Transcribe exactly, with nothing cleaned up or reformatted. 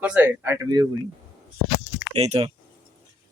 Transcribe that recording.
করছে, আরেকটা ভিডিও করি। এই তো।